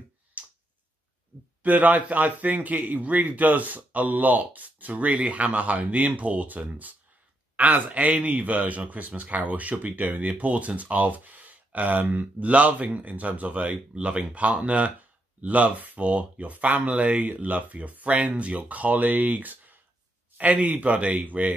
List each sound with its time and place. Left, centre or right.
0.4 s tick-tock: right
1.6 s a man's voice: right